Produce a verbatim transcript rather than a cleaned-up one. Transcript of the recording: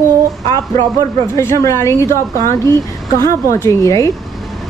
को आप proper professional बना लेंगी तो आप कहाँ की कहाँ पहुँचेंगी, राइट?